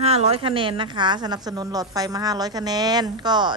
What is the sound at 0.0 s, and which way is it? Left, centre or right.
A woman's voice, right.